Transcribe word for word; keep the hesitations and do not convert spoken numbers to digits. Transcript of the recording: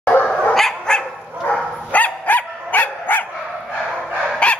(no speech)